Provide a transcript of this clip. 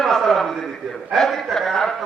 মাসালা বুঝে দিতে হবে। এদিক টাকা।